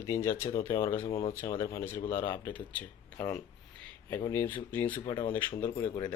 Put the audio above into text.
দিন যাচ্ছে ততই আমার কাছে মনে হচ্ছে আমাদের ফার্নিচারগুলো আরও আপডেট হচ্ছে, কারণ এখন রিং সোফাটা অনেক সুন্দর করে করে।